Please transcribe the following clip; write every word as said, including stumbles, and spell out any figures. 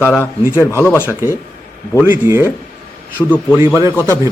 তারা নিজের ভালোবাসাকে বলি দিয়ে শুধু পরিবারের কথা ভেবে।